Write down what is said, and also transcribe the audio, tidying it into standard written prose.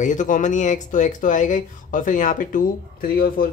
ये तो कॉमन ही है, एक्स तो एक्स तो आएगा ही, और फिर यहाँ पे 2, 3 और 4।